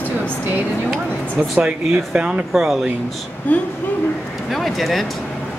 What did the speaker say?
To have stayed in New Orleans. Looks like Eve found the pralines. No, I didn't.